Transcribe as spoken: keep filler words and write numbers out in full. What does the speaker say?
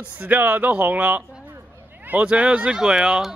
死掉了，都红了。侯承佑是鬼哦。